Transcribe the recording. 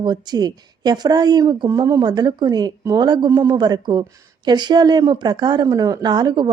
వచ్చి ఎఫ్రాయిము గుమ్మము మొదలుకుని మూల గుమ్మము వరకు యెరూషలేము ప్రాకారమును 4